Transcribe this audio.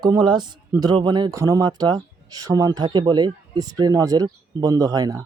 কুমুলাস দ্রবণের ঘনমাত্রা সমান থাকে বলে স্প্রে নজেল বন্ধ হয় না।